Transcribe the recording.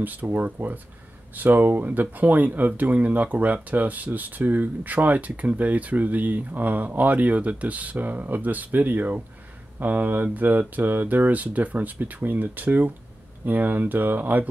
To work with. So the point of doing the knucklewrap test is to try to convey through the audio that this of this video that there is a difference between the two, and I